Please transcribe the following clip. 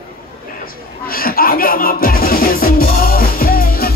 I got my back against the wall.